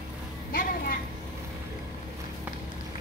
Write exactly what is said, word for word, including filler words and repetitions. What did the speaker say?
名原。